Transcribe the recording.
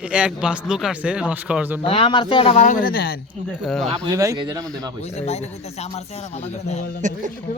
এক বাস লোক আসছে রস খাওয়ার জন্য। আমার চেহারা ভালো করে দেখেন। ওই যে বাইরে কইতাছে আমার চেহারা ভালো করে দেখেন।